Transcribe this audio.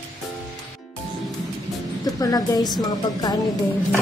Ito pala guys, mga pagkain ni Bohi.